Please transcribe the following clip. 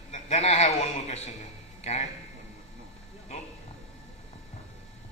Then I have one more question. Can I? No?